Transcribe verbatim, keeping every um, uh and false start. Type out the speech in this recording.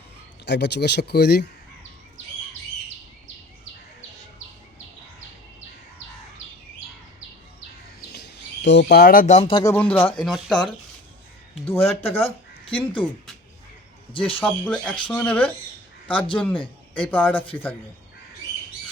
একবার চোখের শখ করে দিই। তো পায়রাটার দাম থাকে বন্ধুরা এই নটটার দু হাজার টাকা, কিন্তু যে সবগুলো একসঙ্গে নেবে তার জন্যে এই পায়রাটা ফ্রি থাকবে।